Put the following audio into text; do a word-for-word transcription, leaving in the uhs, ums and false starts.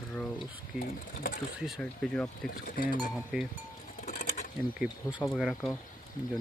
और उसकी दूसरी साइड पे जो आप देख सकते हैं वहाँ पे इनके भूसा वगैरह का जो।